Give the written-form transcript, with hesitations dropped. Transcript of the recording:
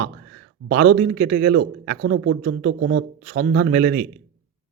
12 দিন কেটে গেলেও এখনও পর্যন্ত কোনো সন্ধান মেলেনি।